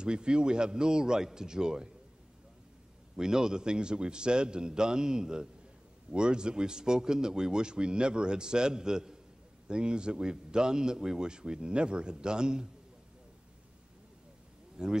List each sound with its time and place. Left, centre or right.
0.0 s a man's voice: right
3.2 s a man's voice: centre
14.8 s speech: centre